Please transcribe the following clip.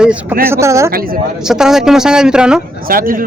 फक्त 70,000, 70,000 किंमत सांगा मित्रांनो. 7 लिटर.